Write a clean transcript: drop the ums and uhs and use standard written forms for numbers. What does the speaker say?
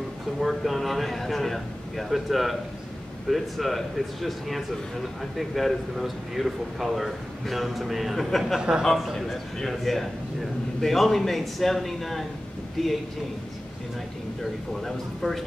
Some work done on it. Has, yeah. But it's just handsome, and I think that is the most beautiful color known to man. Pumpkin, that's beautiful. Yeah. Yeah. They only made 79 D18s in 1934. That was the first